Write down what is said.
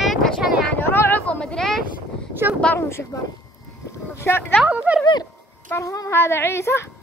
عشان يعني رعب ومدري إيش. شوف برهم، شوف برهم، لا فرفر برهم. هذا عيسى.